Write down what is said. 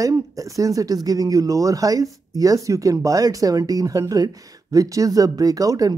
Since it is giving you lower highs, yes, you can buy at 1700, which is a breakout, and